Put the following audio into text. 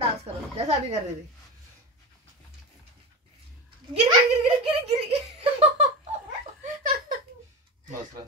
Dance करो जैसा अभी कर रहे थे। गिर गिर गिर गिर गिर गिर। बस।